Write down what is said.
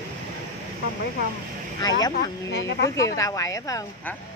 070. Ai giống thằng cứ kêu tao hoài á phải không? Hả?